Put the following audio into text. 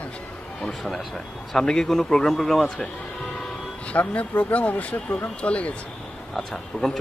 অনুষ্ঠানে আসা। সামনে কি কোনো প্রোগ্রাম আছে? সামনে প্রোগ্রাম, অবশ্যই প্রোগ্রাম চলে গেছে। আচ্ছা, প্রোগ্রাম।